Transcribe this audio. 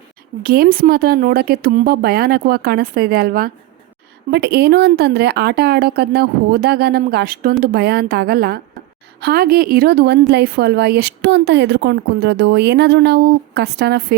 Games ಮಾತ್ರ ನೋಡೋಕ್ಕೆ ತುಂಬ ಭಯಾನಕವಾಗಿ ಕಾಣಿಸ್ತಾ ಇದೆ ಅಲ್ವಾ? ಬಟ್ ಏನು ಅಂತಂದರೆ ಆಟ ಆಡೋಕದನ್ನ ಹೋದಾಗ ನಮ್ಗೆ ಅಷ್ಟೊಂದು ಭಯ ಅಂತ ಆಗಲ್ಲ. ಹಾಗೆ ಇರೋದು ಒಂದು ಲೈಫು ಅಲ್ವಾ, ಎಷ್ಟು ಅಂತ ಹೆದರ್ಕೊಂಡು ಕುಂದ್ರೋದು? ಏನಾದರೂ ನಾವು ಕಷ್ಟನ.